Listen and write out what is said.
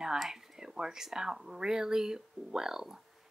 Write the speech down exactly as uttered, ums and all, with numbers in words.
Knife. It works out really well.